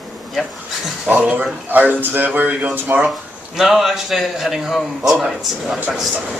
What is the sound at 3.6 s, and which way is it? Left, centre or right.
Speech, centre.